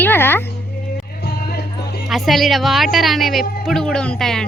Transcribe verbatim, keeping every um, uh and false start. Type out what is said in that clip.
తెలియదా అసలు? ఇక్కడ వాటర్ అనేవి ఎప్పుడు కూడా ఉంటాయండి.